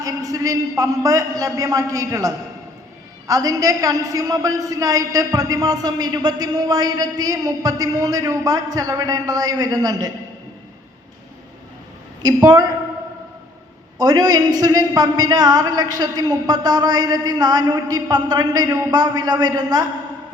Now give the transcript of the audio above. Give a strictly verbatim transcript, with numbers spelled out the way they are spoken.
Insulin pump ലഭ്യമാക്കിയിട്ടുള്ളത്. അതിൻ്റെ കൺസ്യൂമബിൾസിനായിട്ട് പ്രതിമാസം ഇരുപത്തി മൂവായിരത്തി മുപ്പത്തി മൂന്ന് രൂപ ചെലവിടേണ്ടതായി വരുന്നുണ്ട്. ഇപ്പോൾ ഒരു ഇൻസുലിൻ പമ്പിന് ആറ് ലക്ഷത്തി മുപ്പത്താറായിരത്തി നാനൂറ്റി പന്ത്രണ്ട് രൂപ വില വരുന്ന.